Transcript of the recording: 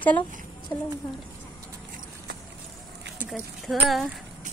चलो चलो गधवा।